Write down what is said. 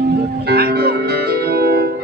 Thank you.